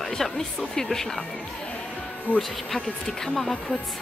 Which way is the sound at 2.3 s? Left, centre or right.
Right.